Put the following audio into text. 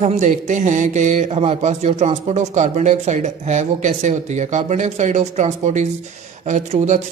हम देखते हैं कि हमारे पास जो transport of carbon dioxide है वो कैसे होती है। Carbon dioxide of transport is through the